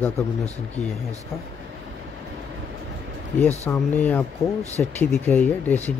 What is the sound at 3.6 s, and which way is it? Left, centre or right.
Speech, centre.